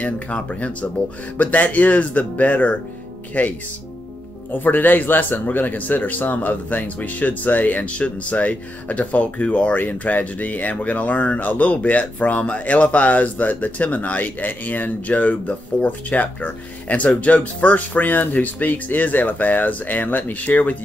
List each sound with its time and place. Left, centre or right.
0.0 s speech: left